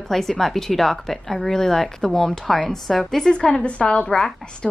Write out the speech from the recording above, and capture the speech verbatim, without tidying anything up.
Place it might be too dark, but I really like the warm tones. So this is kind of the styled rack. I still